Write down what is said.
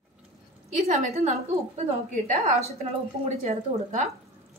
ഈ സമയത്ത് നമുക്ക് ഉപ്പ് നോക്കിയിട്ട് ആവശ്യത്തിനുള്ള ഉപ്പും കൂടി ചേർത്ത് കൊടുക്കാം.